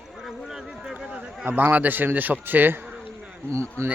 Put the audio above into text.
বাংলাদেশের মধ্যে সবচেয়ে।